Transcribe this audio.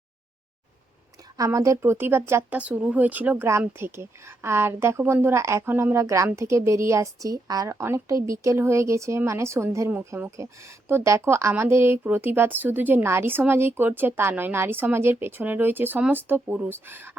আমাদের প্রতিবাদ যাত্রা শুরু হয়েছিল গ্রাম থেকে। আর দেখো বন্ধুরা, এখন আমরা গ্রাম থেকে বেরিয়ে আসছি, আর অনেকটাই বিকেল হয়ে গেছে, মানে সন্ধ্যের মুখে মুখে। তো দেখো, আমাদের এই প্রতিবাদ শুধু যে নারী সমাজেই করছে তা নয়, নারী সমাজের পেছনে রয়েছে সমস্ত পুরুষ।